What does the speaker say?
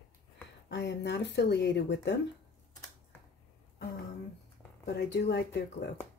I am not affiliated with them, but I do like their glue.